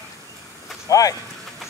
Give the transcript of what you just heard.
Vai.